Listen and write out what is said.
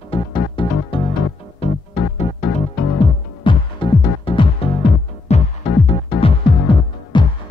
(no speech)